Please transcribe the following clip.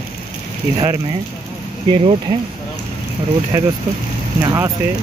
इधर में ये रोड है दोस्तों, यहाँ से।